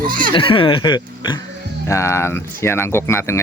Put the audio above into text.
Yan ang cook natin.